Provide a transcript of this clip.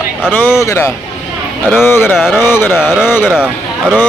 அரோகரா அரோகரா அரோகரா அரோகரா.